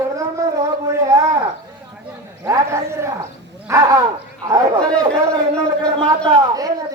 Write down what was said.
ಯಾಕಂದ್ರ ಅದಕ್ಕೇ ಹೇಳಿದ್ರೆ ಇನ್ನೊಂದು ಕಡೆ ಮಾತ. ಏನಂತ?